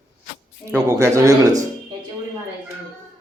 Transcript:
नको, ह्याचं वेगळंच. ह्याची उडी मारायची.